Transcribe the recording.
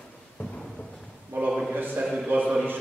Valahogy összefügg azzal is,